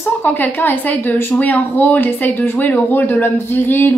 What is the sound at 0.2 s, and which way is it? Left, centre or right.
A woman's voice, left.